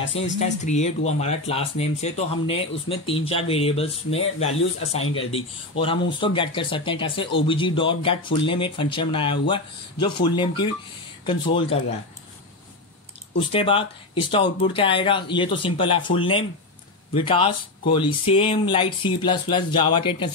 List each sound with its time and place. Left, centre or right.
0.2 s speech: centre
13.5 s speech: centre